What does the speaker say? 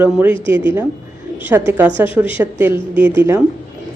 মরিচ দিয়ে দিলাম, সাথে কাঁচা সরিষার তেল দিয়ে দিলাম।